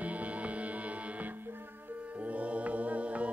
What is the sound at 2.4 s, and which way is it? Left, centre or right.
A capella, right.